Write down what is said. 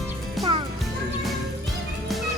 จ้ะ